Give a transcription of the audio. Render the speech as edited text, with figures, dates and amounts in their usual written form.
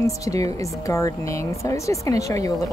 Things to do is gardening, so I was just going to show you a little.